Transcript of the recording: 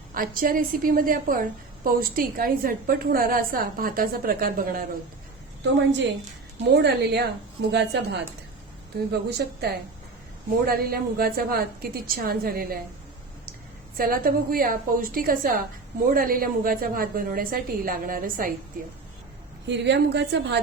आजच्या रेसिपीमध्ये आपण पौष्टिक आणि झटपट होणारा असा भाताचा प्रकार बघणार आहोत, तो म्हणजे मोड आलेल्या मुगाचा भात. तुम्ही बघू शकताय मोड आलेल्या मुगाचा भात किती छान झालेला आहे. चला तर बघूया पौष्टिक असा मोड आलेल्या मुगाचा भात बनवण्यासाठी लागणारं साहित्य. हिरव्या मुगाचा भात.